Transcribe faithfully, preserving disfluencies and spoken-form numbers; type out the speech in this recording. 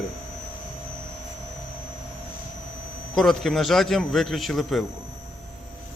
Коротким нажаттям виключили пилку.